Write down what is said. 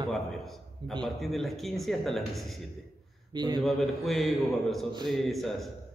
Barrios, a partir de las 15 hasta las 17. Bien. Donde va a haber juegos, va a haber sorpresas.